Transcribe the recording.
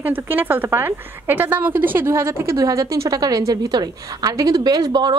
কিন্তু কিনে ফেলতে পারেন। এটার দামও কিন্তু সেই 2000 থেকে 2300 টাকার রেঞ্জের ভিতরেই। আর এটা কিন্তু বেশ বড়।